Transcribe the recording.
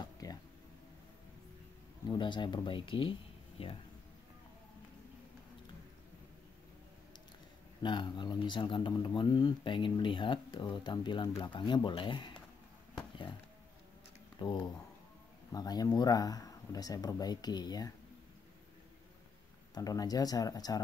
Ya. Ini udah saya perbaiki ya. Nah, kalau misalkan teman-teman pengen melihat tampilan belakangnya boleh ya. Tuh, makanya murah, udah saya perbaiki ya. Tonton aja cara.